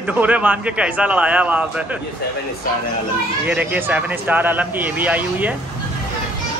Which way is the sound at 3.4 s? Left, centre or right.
Centre.